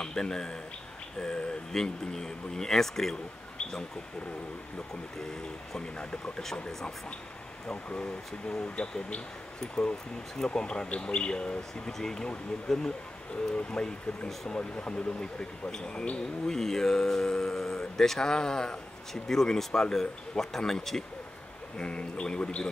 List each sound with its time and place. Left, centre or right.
0.0 s speech: centre
5.3 s speech: centre
21.7 s speech: centre